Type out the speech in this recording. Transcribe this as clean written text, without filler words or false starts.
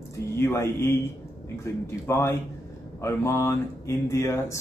The UAE, including Dubai, Oman, India,